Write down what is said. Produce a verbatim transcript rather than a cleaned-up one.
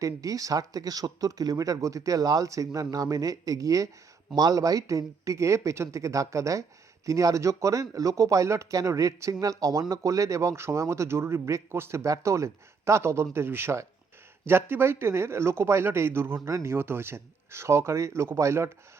ট্রেনটি ষাট থেকে সত্তর কিলোমিটার গতিতে লাল সিগন্যাল না মেনে এগিয়ে মালবাহী ট্রেনটিকে পেছন থেকে ধাক্কা দেয়। তিনি আরও যোগ করেন, লোকো পাইলট কেন রেড সিগন্যাল অমান্য করলেন এবং সময়মতো জরুরি ব্রেক করতে ব্যর্থ হলেন তা তদন্তের বিষয়। যাত্রীবাহী ট্রেনের লোকো পাইলট এই দুর্ঘটনায় নিহত হয়েছেন। সহকারী লোকো পাইলট।